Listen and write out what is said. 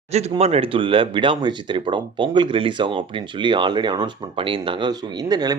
அஜித்குமார் நடித்துள்ள விடாமுயற்சி திரைப்படம் பொங்கலுக்கு ரிலீஸ் ஆகும் அப்படின்னு சொல்லி ஆல்ரெடி அனௌன்ஸ்மெண்ட் பண்ணியிருந்தாங்க. ஸோ இந்த நிலைமை.